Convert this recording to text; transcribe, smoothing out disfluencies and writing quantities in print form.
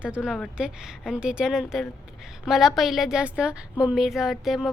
हातातून आवडते आणि त्याच्यानंतर मला पहिल्यात जास्त मम्मीचं आवडते मग.